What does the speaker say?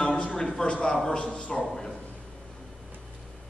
We're just going to read the first 5 verses to start with.